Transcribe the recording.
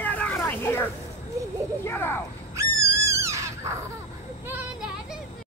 Get out of here! Get out!